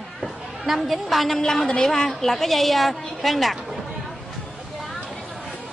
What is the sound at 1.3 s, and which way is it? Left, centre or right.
A woman's voice, centre.